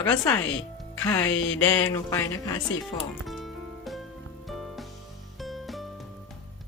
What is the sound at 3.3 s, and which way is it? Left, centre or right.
Music, centre.